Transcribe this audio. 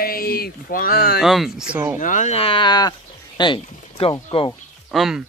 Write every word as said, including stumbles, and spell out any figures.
Fun. Um, so. Hey, go, go. Um.